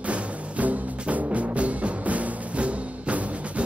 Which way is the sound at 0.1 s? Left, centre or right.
Right.